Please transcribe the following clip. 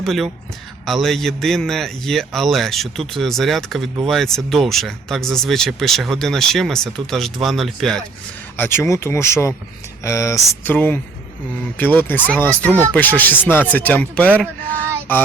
Кабелю. Але єдине є але, що тут зарядка відбувається довше. Так зазвичай пише година з чимось, а тут аж 2.05. А чому? Тому що струм, пілотний сигнал струму пише 16 ампер, а